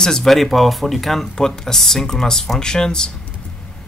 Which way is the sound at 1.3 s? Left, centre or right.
Centre.